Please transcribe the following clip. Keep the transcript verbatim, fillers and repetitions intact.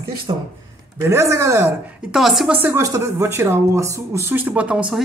Questão. Beleza, galera? Então, ó, se você gostou, vou tirar o, o susto e botar um sorrisinho.